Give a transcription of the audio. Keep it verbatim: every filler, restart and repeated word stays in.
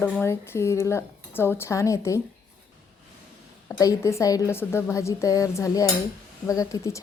पावडरमुळे खीरला चव छान येते. आता इथे साईडला सुद्धा भाजी तयार झाली आहे. बघा किती.